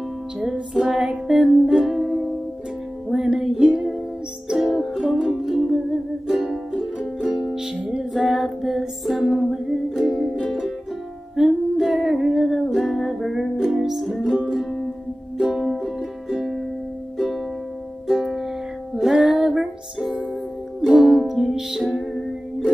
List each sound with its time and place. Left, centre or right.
0.4 s music: centre
7.0 s music: centre
8.0 s music: centre
11.3 s music: centre
14.3 s music: centre
15.7 s music: centre
16.3 s music: centre
18.0 s music: centre